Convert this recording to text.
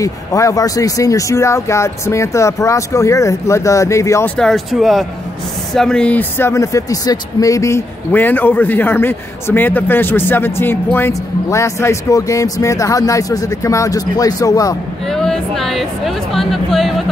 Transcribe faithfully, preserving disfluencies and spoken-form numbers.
Ohio Varsity Senior Shootout got Samantha Pirosko here to lead the Navy All-Stars to a seventy-seven to fifty-six maybe win over the Army. Samantha finished with seventeen points. Last high school game. Samantha, how nice was it to come out and just play so well? It was nice. It was fun to play with